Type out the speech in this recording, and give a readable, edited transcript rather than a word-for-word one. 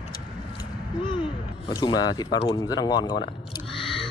Nói chung là thịt baron rất là ngon các bạn ạ.